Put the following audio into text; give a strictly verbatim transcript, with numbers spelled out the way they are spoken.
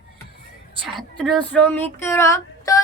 ছাত্র শ্রমিক রক্ত।